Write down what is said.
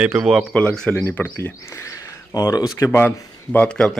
पे वो आपको अलग से लेनी पड़ती है। और उसके बाद बात करते